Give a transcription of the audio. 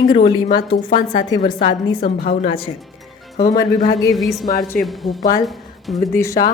સિંગરોલીમાં તોફાન સાથે વરસાદની સંભાવના છે. હવામાન વિભાગે 20 માર્ચે ભોપાલ, વિદિશા.